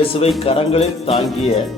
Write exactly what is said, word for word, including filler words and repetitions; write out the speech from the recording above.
இயேசுவை கரங்களில் தாங்கிய.